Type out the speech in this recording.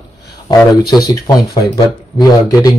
or I would say 6.5, but we are getting